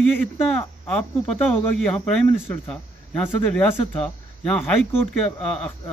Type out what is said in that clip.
ये इतना आपको पता होगा कि यहाँ प्राइम मिनिस्टर था, यहाँ सदर रियासत था, यहाँ हाई कोर्ट के।